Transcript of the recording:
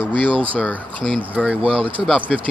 The wheels are cleaned very well. It took about 15